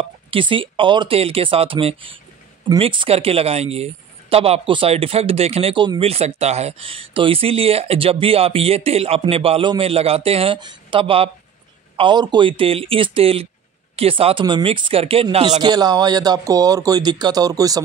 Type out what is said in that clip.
किसी और तेल के साथ में मिक्स करके लगाएंगे तब आपको साइड इफ़ेक्ट देखने को मिल सकता है। तो इसीलिए जब भी आप ये तेल अपने बालों में लगाते हैं तब आप और कोई तेल इस तेल के साथ में मिक्स करके ना लगाएं। इसके अलावा यदि आपको और कोई दिक्कत और कोई।